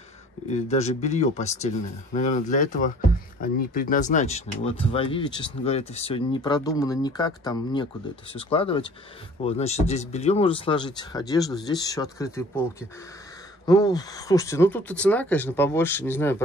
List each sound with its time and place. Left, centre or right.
0.5 s speech: centre
13.7 s speech: centre